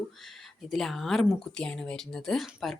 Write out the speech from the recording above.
ഇതിൽ 6 മൂക്കുത്തിയാണ് വരുന്നത്.